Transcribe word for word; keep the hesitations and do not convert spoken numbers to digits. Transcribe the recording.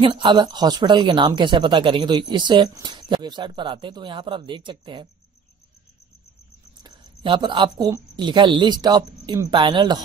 लेकिन अब हॉस्पिटल के नाम कैसे पता करेंगे, तो इस वेबसाइट पर आते हैं तो यहाँ पर आप देख सकते हैं, यहाँ पर आपको लिखा है list of empanelled.